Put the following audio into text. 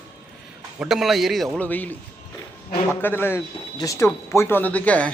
உடம்பெல்லாம் எரியுது, அவ்வளோ வெயில். பக்கத்தில் ஜஸ்ட்டு போயிட்டு வந்ததுக்கே.